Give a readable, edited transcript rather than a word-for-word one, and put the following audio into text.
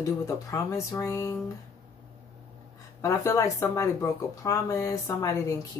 Do with a promise ring. But I feel like somebody broke a promise. Somebody didn't keep.